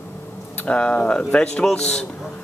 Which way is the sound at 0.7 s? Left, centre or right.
Left.